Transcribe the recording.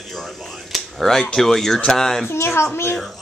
All right, Tua, your time. Can you help me?